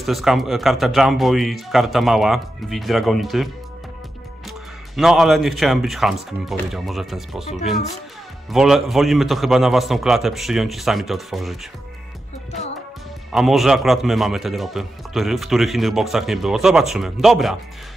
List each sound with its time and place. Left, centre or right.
0.0 s speech: centre
4.5 s speech: centre
8.5 s speech: centre
13.3 s speech: centre